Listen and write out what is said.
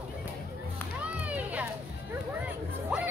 Yay!